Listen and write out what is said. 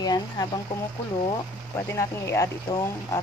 Ayan, habang kumukulo, pwede natin i-add itong